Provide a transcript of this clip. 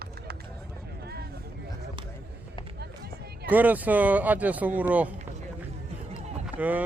걸어서 아재 속으로.